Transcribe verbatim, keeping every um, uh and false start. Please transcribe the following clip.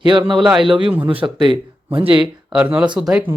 He अर्णवला I love you म्हणू शकते. म्हणजे अर्णवला सुद्धा एक.